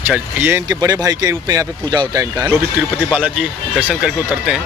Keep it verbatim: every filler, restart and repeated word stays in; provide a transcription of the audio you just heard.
अच्छा, ये इनके बड़े भाई के रूप में यहाँ पे पूजा होता है इनका, जो भी तिरुपति बालाजी दर्शन करके उतरते हैं।